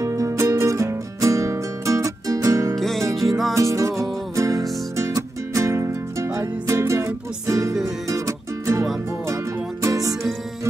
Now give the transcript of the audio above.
Quem de nós dois vai dizer que é impossível o amor acontecer?